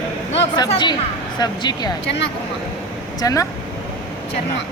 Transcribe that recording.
सब्जी सब्जी क्या है? चना कुर्मा. चना. चरमा.